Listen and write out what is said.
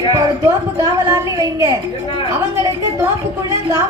ஒரு தோப்பு காவலாளி வைங்க, அவங்களுக்கு தோப்புக்குள்ள.